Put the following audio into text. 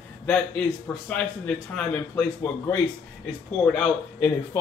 That is precisely the time and place where grace is poured out in a